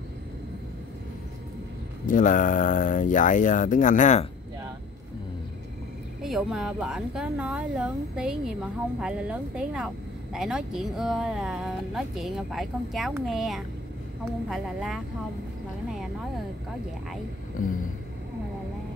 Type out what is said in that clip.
Như là dạy tiếng Anh ha. Dạ. Ừ. Ví dụ mà bệnh có nói lớn tiếng gì mà không phải là lớn tiếng đâu, tại nói chuyện ưa là nói chuyện là phải con cháu nghe, không phải là la không, mà cái này là nói là có dạy. Ừ. Không phải là la.